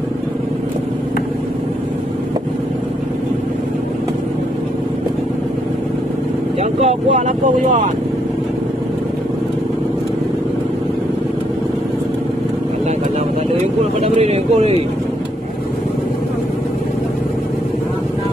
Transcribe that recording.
Jangkau kuat lapor, Yuan. Kalah, kalah, kalah. Ikut pada beri ni, ikut ni.